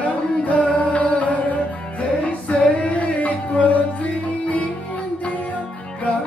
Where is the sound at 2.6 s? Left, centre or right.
Left.